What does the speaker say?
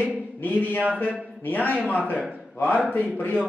நீதியாக நியாயமாக வார்த்தை பிரயோகம்.